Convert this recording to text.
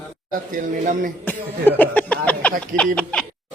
তেল নিলাম নি। আর একটা ক্রিম।